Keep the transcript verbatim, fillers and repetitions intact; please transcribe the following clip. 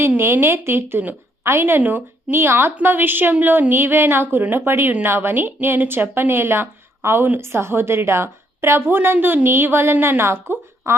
నేనే తీర్తును. అయినను నీ ఆత్మ విషయంలో నీవే నాకు రుణపడి ఉన్నావని నేను చెప్పనేలా? అవును సహోదరుడా, ప్రభునందు నీ వలన నాకు.